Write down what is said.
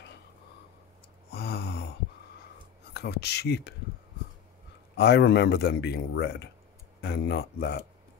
Wow, look how cheap. I remember them being red and not that.